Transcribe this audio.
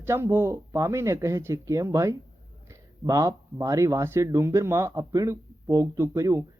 અચંભો પામીને કહે છે, કેમ ભાઈ? બાપ, મારી વાંસે ડુંગરમાં અપીણ પોગતું કર્યું.